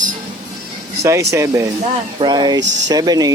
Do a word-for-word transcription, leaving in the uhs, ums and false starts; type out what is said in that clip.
Size seven. Price seven.